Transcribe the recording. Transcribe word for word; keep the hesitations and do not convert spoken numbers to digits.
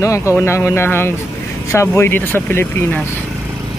No, ang kauna-unahang subway dito sa Pilipinas.